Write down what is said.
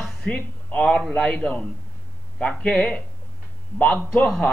Sit or lie down, তাকে বাধ্য হয়।